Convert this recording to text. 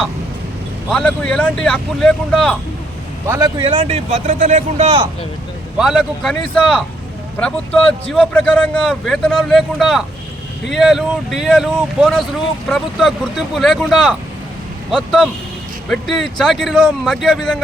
వాళ్లకు ఎలాంటి హక్కులు లేకుండా, వాళ్లకు ఎలాంటి భద్రత లేకుండా, వాళ్లకు కనీస ప్రభుత్వ జీవో ప్రకారంగా వేతనాలు లేకుండా, టీఏలు, డిఏలు, బోనస్లు, ప్రభుత్వ గుర్తింపు లేకుండా మొత్తం వెట్టి చాకిరిలో మగ్గే విధంగా.